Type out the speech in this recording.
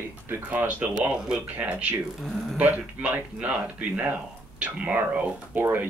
because the law will catch you. But it might not be now, tomorrow, or a